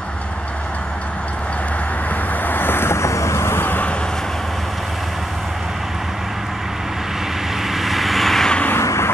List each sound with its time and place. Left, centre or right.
2.4 s vehicle: left
7.8 s vehicle: centre
8.7 s a sound: left